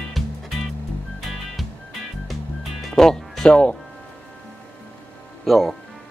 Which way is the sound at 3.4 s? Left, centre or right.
Left.